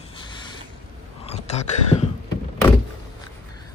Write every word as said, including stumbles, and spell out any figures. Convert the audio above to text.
Отак.